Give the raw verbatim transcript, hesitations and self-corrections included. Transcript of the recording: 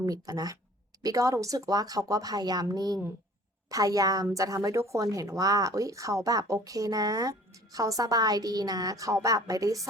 Hermit อะนะ บีก็รู้สึกว่าเขาก็พยายามนิ่ง พยายามจะทำให้ทุกคนเห็นว่าอุ๊ยเขาแบบโอเคนะ เขาสบายดีนะ เขาแบบไม่ได้